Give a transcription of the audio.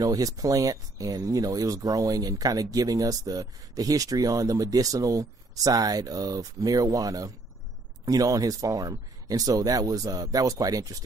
His plant, and, you know, it was growing and kind of giving us the history on the medicinal side of marijuana, you know, on his farm. And so that was quite interesting.